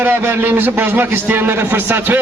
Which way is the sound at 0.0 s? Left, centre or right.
Right.